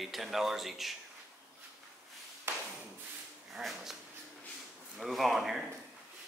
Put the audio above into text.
$10 each. All right, let's move on here.